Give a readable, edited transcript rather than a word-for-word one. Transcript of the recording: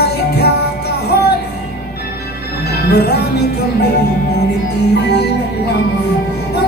Ikakahon. Marami kami, ngunit ilan lamang.